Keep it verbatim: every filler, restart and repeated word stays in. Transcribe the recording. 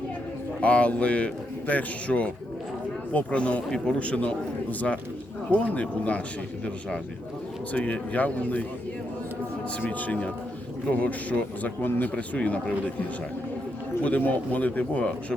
Але те, що попрано і порушено закони у нашій державі, це є явне свідчення того, що закон не працює, на превеликий жаль. Будемо молити Бога, щоб